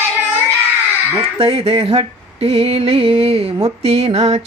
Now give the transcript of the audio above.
ಮುತ್ತೈದೆ ಹಟ್ಟೀಲಿ ಮುತ್ತಿನ.